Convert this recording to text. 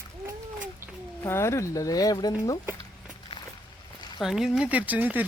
ആരുമില്ലല്ലേ എവിടെ നിന്നും. ഇനി തിരിച്ച്, ഇനി തിരിച്ച്.